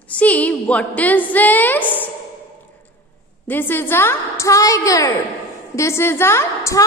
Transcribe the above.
See, what is this? This is a tiger. This is a